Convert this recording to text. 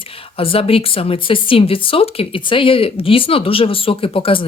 За БРІКСами це 7%, і це є дійсно дуже високий показник.